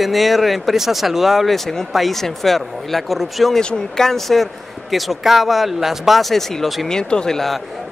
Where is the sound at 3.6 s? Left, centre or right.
Centre.